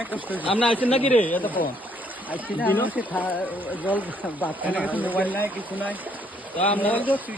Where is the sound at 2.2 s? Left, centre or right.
Right.